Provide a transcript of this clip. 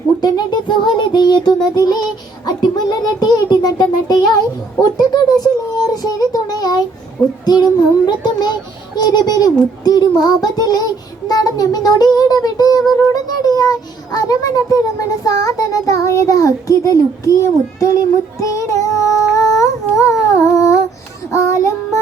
ഉടനടി സുഹലിതയെത്തുന്നതിലെ അട്ടിമുല്ലരട്ടിയേട്ടി നട്ട നട്ടയായി ഒട്ടുകടശിലേറെ ശരി തുണയായി ഒത്തിടും അമൃതമേ ഇരുപേരും ഒത്തിടും ആപത്തിലെ നടഞ്ഞമിനൊടിയിട വിട്ടവർ ഉടനടിയായി അരമന തിരമന സാധനതായത ഹക്കിത ലുക്കിയ മുത്തളി മുത്തേട ആലമ്മ.